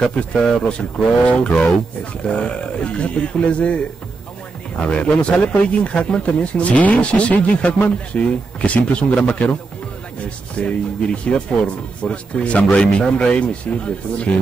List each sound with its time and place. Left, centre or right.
0.0 s speech: left
4.8 s speech: left